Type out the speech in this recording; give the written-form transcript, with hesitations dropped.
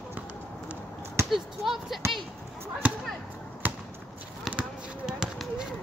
It's 12-8.